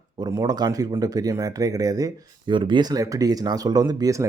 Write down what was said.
ஒரு modem configure பண்ணுற பெரிய மேட்டரே கிடையாது. இது ஒரு பிஎஸ்என்எல் FTTH, நான் சொல்கிறது வந்து பிஎஸ்என்எல்.